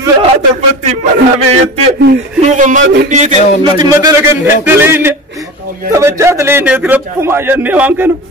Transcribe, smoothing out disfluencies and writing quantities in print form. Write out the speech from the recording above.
Sa'a torbatti manaamee jettee nuuf ammaa tun dhiite nuti madala ganne daleeyne taphachaa daleeyne rabbumaa jennee waan kana.